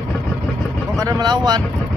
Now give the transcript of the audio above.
Kok kada melawan?